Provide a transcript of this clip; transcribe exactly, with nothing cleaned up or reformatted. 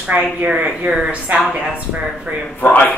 Describe your, your sound as for, for your For I.